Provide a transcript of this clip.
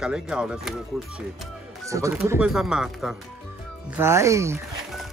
Fica legal, né? Vocês vão curtir. Vou fazer tudo coisa da mata. Vai.